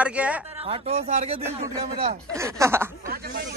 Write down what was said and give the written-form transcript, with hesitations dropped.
हार गया है। हाँ टॉस हार के दिल टूट गया मेरा।